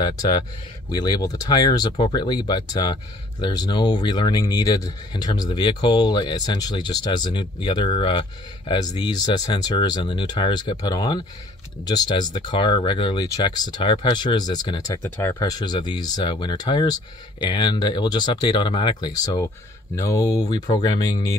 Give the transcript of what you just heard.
That we label the tires appropriately, but there's no relearning needed in terms of the vehicle. Essentially, just as as these sensors and the new tires get put on, just as the car regularly checks the tire pressures, it's going to check the tire pressures of these winter tires, and it will just update automatically. So no reprogramming needed.